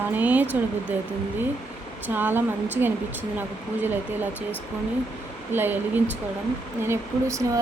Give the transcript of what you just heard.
అలానే చూడబుద్ధి అవుతుంది. చాలా మంచిగా అనిపించింది నాకు పూజలు అయితే ఇలా చేసుకొని ఇలా వెలిగించుకోవడం. నేను ఎప్పుడు శనివారం.